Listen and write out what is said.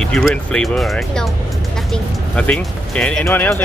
Durian flavor, right? No, nothing. Nothing? Okay, anyone else?